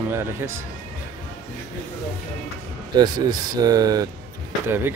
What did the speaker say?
Wenn man ehrlich ist. Das ist der Weg.